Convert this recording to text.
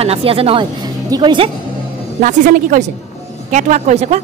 নাচি আছে নহয়, কি কৰিছে? নাচিছে নে কি কৰিছে? কেটৱাক কৰিছে কোৱা।